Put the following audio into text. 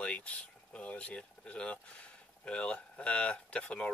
Leeds, as you know, really. Definitely more.